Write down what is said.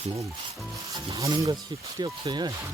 뭐 많은 것이 필요 없어요.